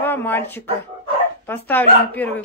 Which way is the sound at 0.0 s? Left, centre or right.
Centre.